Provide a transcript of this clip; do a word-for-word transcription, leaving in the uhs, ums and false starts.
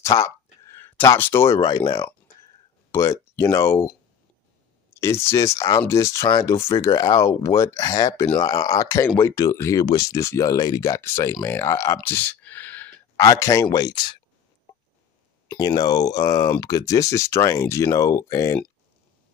top, top story right now. But, you know, it's just, I'm just trying to figure out what happened. I, I can't wait to hear what this young lady got to say, man. I, I'm just, I can't wait, you know, um, because this is strange, you know, and